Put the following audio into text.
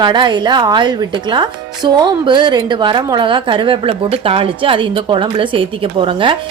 கடாயில் ஆயில் விட்டுக்கலாம். சோம்பு 2 வர மிளகா கருவேப்பிலை போட்டு தாளித்து அது இந்த குழம்புல சேர்த்திக்க போகிறோங்க.